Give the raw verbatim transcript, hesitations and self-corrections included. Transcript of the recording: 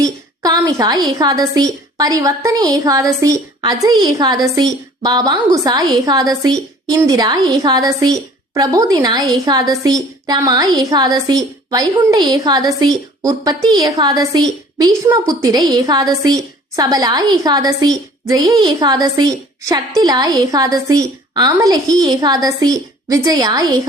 காமிகா ஏகாதசி, பரிவர்த்தனை ஏகாதசி, அஜய் ஏகாதசி, பாபாங்குசா ஏகாதசி, இந்திரா ஏகாதசி, பிரபோதினா ஏகாதசி, ரமா ஏகாதசி, வைகுண்ட ஏகாதசி, உற்பத்தி ஏகாதசி, பீஷ்மபுத்திர ஏகாதசி, சபலா ஏகாதசி, ஜெய ஏகாதசி, ஷட்திலா ஏகாதசி, ஆமலகி ஏகாதசி, விஜயா ஏகாதசி.